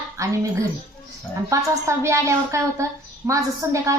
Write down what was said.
आणि मी घरी. आणि 5 वाजता बी आल्यावर काय होतं, माझं संध्याकाळ.